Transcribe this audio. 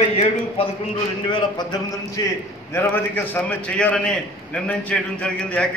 7/11/2018 నుంచి నిరవధిక సమ్మె చేయాలని నిర్ణయం చేయడం జరిగింది.